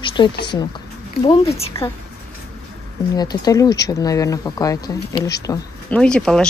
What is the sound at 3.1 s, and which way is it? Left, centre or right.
Speech, centre.